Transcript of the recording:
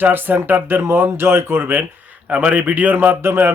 সেন্টারদের মন জয় করবেন। আমার এই ভিডিওর মাধ্যমে।